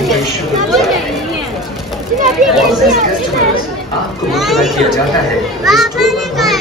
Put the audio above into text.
के शुक्रगुजार हैं। कस्टमर्स, आपको मुत्तला किया जाता है। स्टोर बंद होने।